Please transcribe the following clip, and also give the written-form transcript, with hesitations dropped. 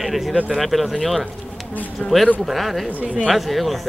Necesita terapia la señora. Se puede recuperar, ¿eh? Muy fácil, ¿eh? Con las